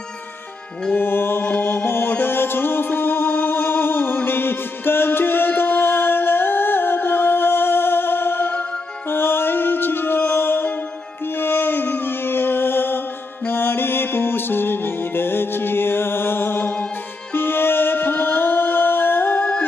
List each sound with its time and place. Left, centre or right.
0.9 s music: left